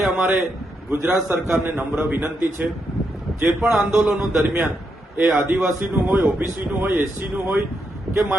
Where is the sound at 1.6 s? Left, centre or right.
Right.